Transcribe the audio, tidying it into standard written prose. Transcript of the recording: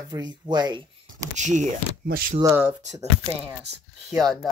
Every way. Yeah, much love to the fans. Yeah.